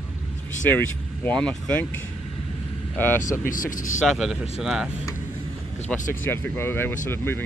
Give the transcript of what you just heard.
Series 1, I think. So it'd be 67 if it's an F, because by 68 I think they were sort of moving